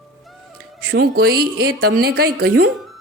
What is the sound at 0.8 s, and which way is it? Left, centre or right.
Speech, right.